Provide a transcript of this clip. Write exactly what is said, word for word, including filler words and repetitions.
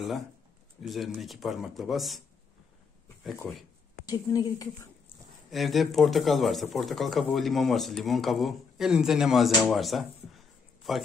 Üzerine iki parmakla bas ve koy. Çekmene gerek yok. Evde portakal varsa portakal kabuğu, limon varsa limon kabuğu, elinize ne malzeme varsa fark.